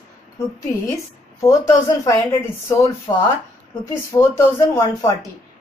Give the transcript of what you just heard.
Rupees 4500 is sold for rupees 4140.